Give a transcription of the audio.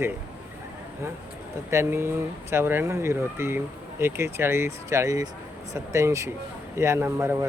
हां, तर त्यांनी 9403414087 या नंबरवर.